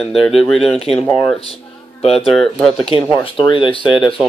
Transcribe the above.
And they're redoing Kingdom Hearts, but the Kingdom Hearts 3, they said that's going